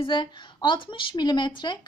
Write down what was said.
60 mm.